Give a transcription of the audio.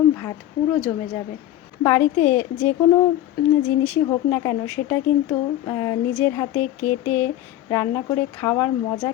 ভাত পুরো জমে যাবে। বাড়িতে যে কোনো জিনিসই হোক না কেন, সেটা কিন্তু নিজের হাতে কেটে রান্না করে খাওয়ার মজা।